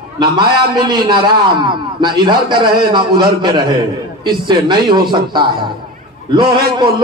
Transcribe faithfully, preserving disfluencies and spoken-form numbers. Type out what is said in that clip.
ना माया मिली ना राम, ना इधर के रहे ना उधर के रहे, इससे नहीं हो सकता है। लोहे को।